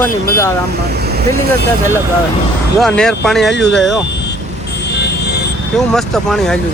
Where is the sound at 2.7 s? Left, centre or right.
Centre.